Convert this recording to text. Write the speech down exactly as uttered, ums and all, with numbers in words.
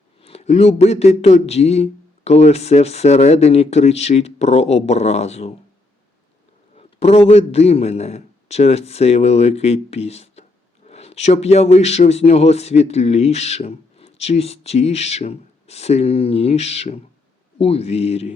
Любити тоді, коли все всередині кричить про образу. Проведи мене через цей Великий піст, щоб я вийшов з нього світлішим, чистішим, сильнішим у вірі.